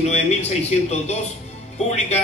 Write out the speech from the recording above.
9602, pública.